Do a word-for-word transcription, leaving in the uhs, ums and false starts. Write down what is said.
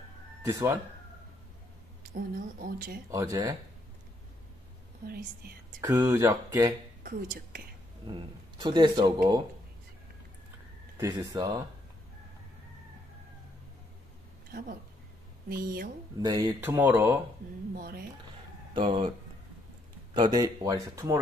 This one? 오늘, 어제. 어제. What is that? 그저께. 그저께. 음, two days ago. This is a How about 내일? 내일 tomorrow. 음, 모레. The the day what is it? Tomorrow.